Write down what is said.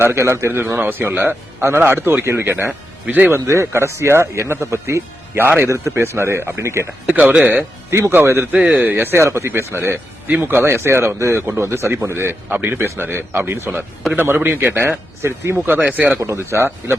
எல்லாருக்கும் எல்லாரும் தெரிஞ்சுக்கணும்னு அவசியம் இல்ல. அதனால அடுத்து ஒரு கேள்வி கேட்டேன். விஜய் வந்து கடைசியா என்னத்தை பத்தி யாரை எதிர்த்து பேசினாரு அப்படின்னு கேட்டேன். இதுக்கு அவரு திமுகவை எதிர்த்து எஸ்ஐஆர் பத்தி பேசினாரு, திமுக தான் எஸ்ஐஆர் வந்து கொண்டு வந்து சரி பண்ணுது அப்படின்னு பேசினாரு அப்படின்னு சொன்னார். அவர்கிட்ட மறுபடியும் கேட்டேன், சரி திமுக தான் எஸ்ஐஆர் கொண்டு வந்துச்சா இல்ல